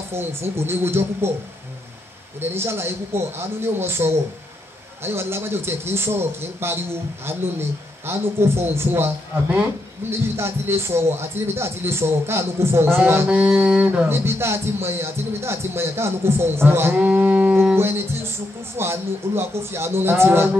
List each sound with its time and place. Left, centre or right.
0.1 s speech: right
2.5 s speech: right
10.2 s speech: right
13.3 s music: centre
14.0 s speech: right
17.0 s music: right
17.7 s speech: right